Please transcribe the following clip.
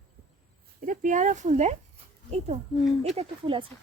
এটা পেয়ারা ফুল দেখ, এই তো, এই তো একটা ফুল আছে।